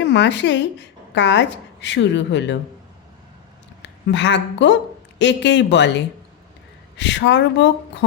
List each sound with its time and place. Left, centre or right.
0.0 s a woman's voice: left
3.8 s a woman's voice: left